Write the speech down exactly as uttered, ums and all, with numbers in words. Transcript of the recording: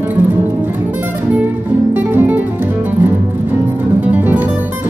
(no speech)